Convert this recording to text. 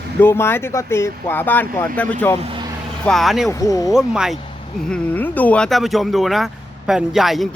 ดูไม้ที่ก็ตีขวาบ้านก่อนท่านผู้ชม ฝาเนี่ยโอ้โหใหม่ ดูนะท่านผู้ชมดูนะ แผ่นใหญ่จ